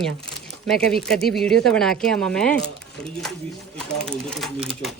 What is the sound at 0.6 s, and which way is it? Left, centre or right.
A woman's voice, centre.